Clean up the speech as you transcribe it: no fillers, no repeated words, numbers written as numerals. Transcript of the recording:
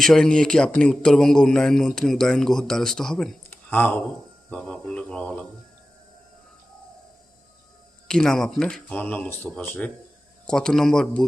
বিষয় নিয়ে কি আপনি উত্তরবঙ্গ উন্নয়ন মন্ত্রী উদয়ন গুহর দ্বারস্থ হবেন? হ্যাঁ, হবো, দরকার পড়লে করা লাগবে। কি নাম আপনার? আমার নাম মোস্তফা শেখ। কত নম্বর বুথ?